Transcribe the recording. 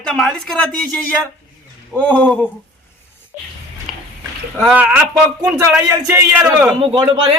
માલિશ કરાતી છે યાર. ઓહો, આ પગ કોણ ચડાઈ છે યાર? હું ગોડો પાડે.